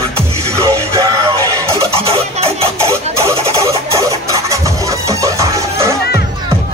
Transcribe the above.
Go down.